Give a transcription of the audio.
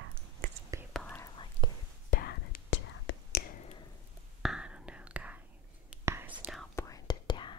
Some people are like, you're bad at tapping. I don't know, guys. I was not born to tap.